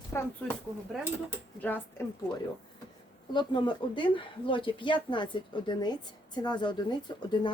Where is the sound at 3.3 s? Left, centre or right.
Centre.